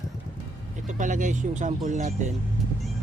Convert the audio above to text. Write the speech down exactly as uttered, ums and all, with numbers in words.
Ito pala guys yung sample natin.